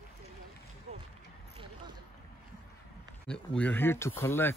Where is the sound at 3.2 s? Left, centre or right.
Centre.